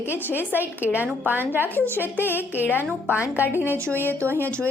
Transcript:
કે જે સાઈડ કેળાનું પાન રાખ્યું છે તે કેળાનું પાન કાઢીને જોઈએ તો અહીંયા જોઈ.